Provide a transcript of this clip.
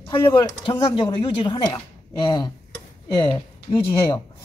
탄력을 정상적으로 유지를 하네요. 예, 예, 유지해요.